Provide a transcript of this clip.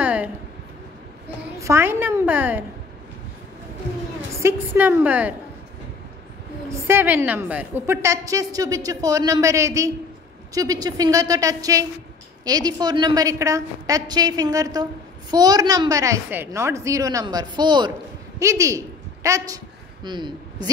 5 number, 6 number, 7 number. ఇప్పుడు touch చేసి చూపించు. 4 నంబర్ ఏది చూపించు, ఫింగర్తో టచ్ చేయి. ఏది 4 నంబర్? ఇక్కడ టచ్ చేయి ఫింగర్తో. 4 number I said, not 0 number. 4 ఇది టచ్.